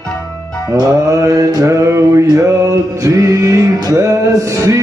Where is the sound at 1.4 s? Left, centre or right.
Right.